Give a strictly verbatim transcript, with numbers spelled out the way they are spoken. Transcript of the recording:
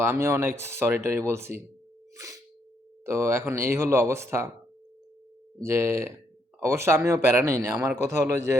আমিও অনেক সরি টরি বলছি। তো এখন এই হলো অবস্থা যে অবশ্য আমিও প্যারা নেই না। আমার কথা হলো যে।